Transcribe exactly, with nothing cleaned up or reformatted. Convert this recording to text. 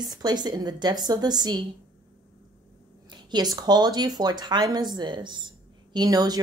Placed it in the depths of the sea. He has called you for a time as this. He knows your